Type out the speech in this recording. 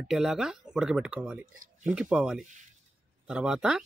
పట్టేలాగా ఉడకబెట్టుకోవాలి, ఇంకిపోవాలి. తర్వాత.